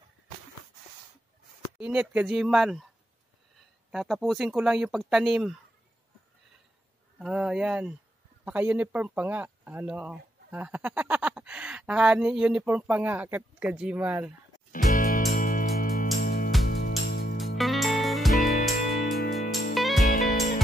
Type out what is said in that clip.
Init, Kajiman. Tatapusin ko lang yung pagtanim. Oh, yan. Naka-uniform pa nga. Ano. Naka-uniform pa nga, Kajiman.